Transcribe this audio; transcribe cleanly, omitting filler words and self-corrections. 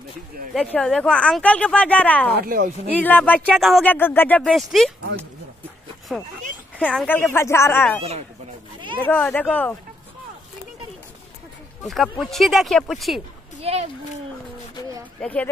देखो देखो अंकल के पास जा रहा है। इला बच्चा का हो गया गजब बेइज्जती। अंकल के पास जा रहा है। देखो देखो इसका पुच्छी देखिए, पुच्छी देखिए।